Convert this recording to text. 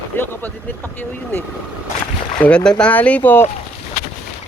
Yung kapatid ni Pacquiao yun eh. Magandang tanghali po.